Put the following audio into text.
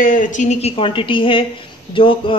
चीनी की क्वांटिटी है जो।